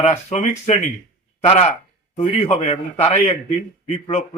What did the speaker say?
শ্রমিক শ্রেণী তারা তৈরি হবে এবং তারাই একদিন বিপ্লব।